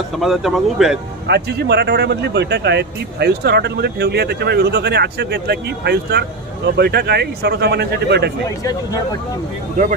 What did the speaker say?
समाजाच्या मागे उभे आहेत. आजची जी मराठवाड्यामधली बैठक आहे ती 5 स्टार हॉटेलमध्ये ठेवली आहे. त्याच्यामुळे विरोधकांनी आक्षेप घेतला की 5 स्टार बैठक आहे, ही सर्वसामान्यांसाठी बैठक नाही. उधळपट्टी.